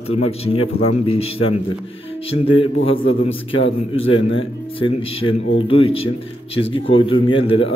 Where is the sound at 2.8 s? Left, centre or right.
Left.